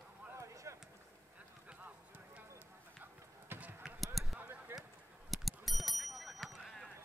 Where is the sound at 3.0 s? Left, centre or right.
Right.